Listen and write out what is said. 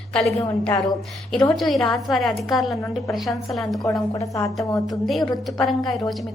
కలిగి ఉంటారు. ఈరోజు ఈ రాశి వారి అధికారుల నుండి ప్రశంసలు అందుకోవడం కూడా సాధ్యమవుతుంది. వృత్తిపరంగా ఈరోజు మీకు